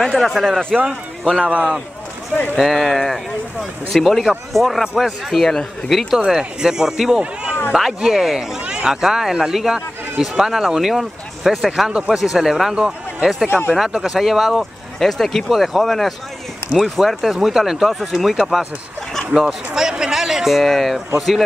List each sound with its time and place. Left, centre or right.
0.0 s speech: centre
0.7 s speech: centre
1.4 s a man's voice: right
2.5 s speech: centre
6.1 s speech: centre
13.5 s speech: left
14.0 s speech: centre
19.3 s speech: centre